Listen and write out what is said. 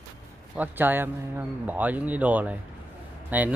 Bác cho em bỏ những cái đồ này. Này.